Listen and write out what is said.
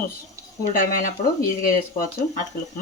School time అయినప్పుడు ఈజీగా చేసుకోవచ్చు అటుకులు ఉప్మా.